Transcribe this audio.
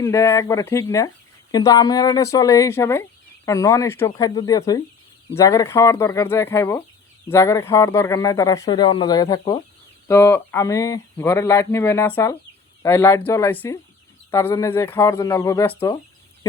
একবারে ঠিক না, কিন্তু আমি আর এনে চলে এই হিসাবে, কারণ নন স্টপ খাদ্য দিয়ে থই। যা করে খাওয়ার দরকার যায় খাইব, যা করে খাওয়ার দরকার নাই তারা শরীরে অন্য জায়গায় থাকবো। তো আমি ঘরে লাইট নিবে না চাল, তাই লাইট জ্বলাইছি, তার জন্য যে খাওয়ার জন্য অল্প ব্যস্ত।